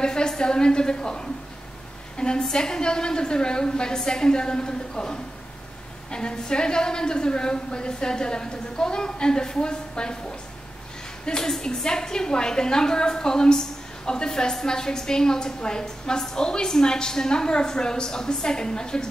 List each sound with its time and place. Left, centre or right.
0.0 s a woman's voice: centre
11.2 s a woman's voice: centre